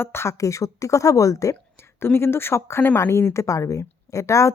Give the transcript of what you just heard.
থাকে, সত্যি কথা বলতে তুমি কিন্তু সবখানে মানিয়ে নিতে পারবে। এটা।